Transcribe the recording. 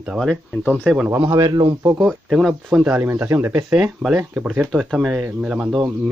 ¿Vale? Entonces, bueno, vamos a verlo un poco. Tengo una fuente de alimentación de PC, ¿vale? Que por cierto, esta me la mandó